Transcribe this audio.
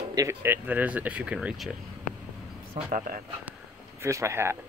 That is, if you can reach it. It's not that bad. Here's my hat.